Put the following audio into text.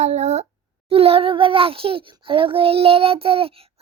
ভালো চুলার উপর রাখি, ভালো করে লেড়ে চেড়ে।